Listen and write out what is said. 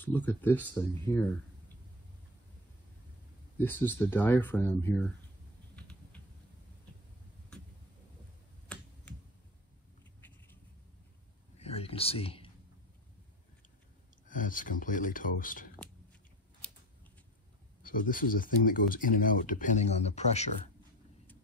Look at this thing here. This is the diaphragm here. Here you can see that's completely toast. So this is a thing that goes in and out depending on the pressure.